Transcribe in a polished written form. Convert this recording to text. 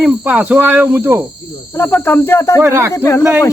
પાછો આવ્યો હું તો. એટલે પણ કમતે હતા. કોઈ રાખતું જ નહીં.